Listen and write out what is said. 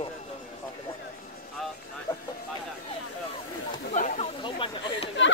好，来，拉一下。